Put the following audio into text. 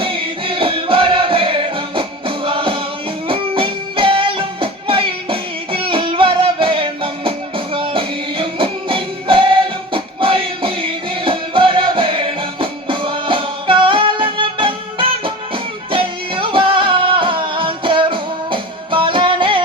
മയിൽ മീതിൽ വരവേണം ഗുഹ. കാലന ബന്ധനം ചെയ്യുവാൻ ചെറു ബലനെ.